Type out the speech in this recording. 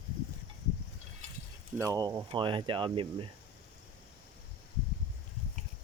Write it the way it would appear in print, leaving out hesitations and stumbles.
Nô hoi cha a mim ni.